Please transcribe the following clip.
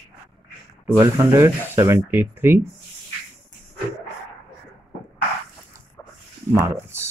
1273 marbles.